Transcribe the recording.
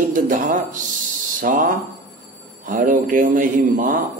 शुद्ध धा सा हर ऑक्टेव में ही मा।